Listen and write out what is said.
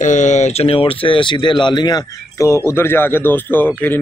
चनियोट से सीधे लालियाँ, तो उधर जाके दोस्तों फिर।